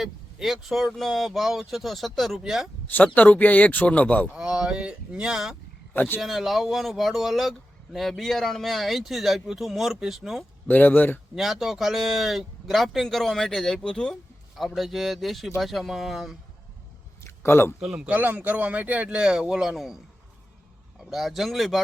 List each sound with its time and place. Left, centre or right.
0.0 s speech: centre
2.8 s speech: left
4.4 s speech: centre
10.7 s speech: left
11.3 s speech: centre
14.8 s speech: centre
17.2 s a sound: left
17.9 s speech: right; by 20.0 s centre
21.0 s speech: centre